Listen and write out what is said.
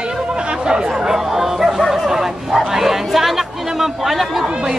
Mga aso yan. Oo, mga pasaway. Ayan. Sa anak niyo naman po, anak niyo po ba yun?